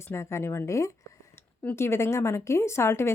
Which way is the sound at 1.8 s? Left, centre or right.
Left.